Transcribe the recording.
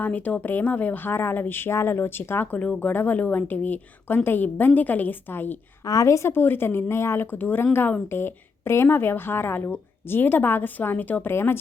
ప్రేమ వ్యవహారాల విషయాలలో చికాకులు, గొడవలు వంటివి కొంత ఇబ్బంది కలిగిస్తాయి. ఆవేశపూరిత నిర్ణయాలకు దూరంగా ఉంటే ప్రేమ వ్యవహారాలు, జీవిత భాగస్వామితో ప్రేమ.